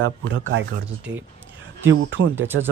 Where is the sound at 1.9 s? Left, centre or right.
Right.